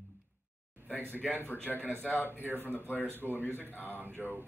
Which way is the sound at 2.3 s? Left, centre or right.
Right.